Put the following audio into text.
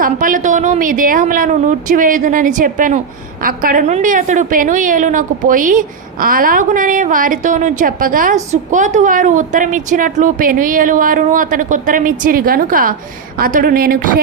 కంపలతోనూ మీ దేహములను నూర్చివేయుదునని చెప్పెను. అక్కడ నుండి అతడు పెనూయేలునకు పోయి అలాగుననే వారితోనూ చెప్పగా, సుక్కోతు వారు ఉత్తరమిచ్చినట్లు పెనూయేలు వారును అతనికి ఉత్తరమిచ్చిరి గనుక అతడు నేను.